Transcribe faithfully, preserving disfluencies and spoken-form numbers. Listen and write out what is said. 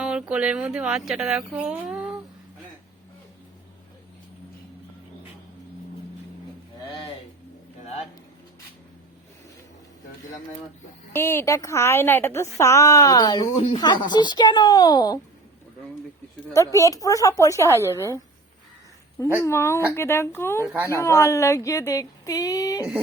ওর কোলের মধ্যে বাচ্চাটা দেখো। এটা খায় না, এটা তো সার। খাচ্ছিস কেন? তোর পেট পুরো সব পরিষ্কার হয়ে যাবে। মা, ওকে দেখো কি ভালো লাগছে দেখতে।